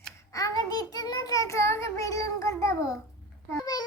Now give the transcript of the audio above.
আমাকে দিতে না, তোমাকে বেলুন করে দেবো।